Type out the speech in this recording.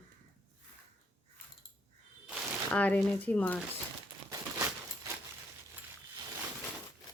আর এনেছি মাছ।